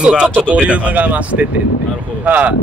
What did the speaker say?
そう、ちょっとボリュームが増してて。なるほど。はい。